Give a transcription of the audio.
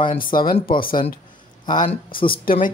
0.7% and systemic